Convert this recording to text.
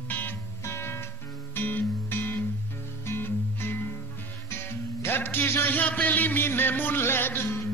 Gad kijan y ap elimine moun lèd.